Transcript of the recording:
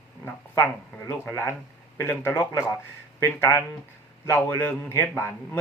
เนาะ ฟังหื้อลูกหื้อหลาน เป๋นเรื่องตลก แล้วก็เป๋นก๋านเล่าเรื่องเหตุบ้านเม